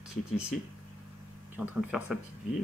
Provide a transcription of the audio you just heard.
Qui est ici, qui est en train de faire sa petite vie.